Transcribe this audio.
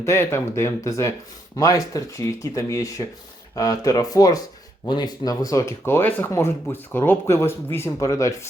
Там ДМТЗ Майстер, чи які там є ще TerraForce. Вони на високих колесах можуть бути, з коробкою 8 передач.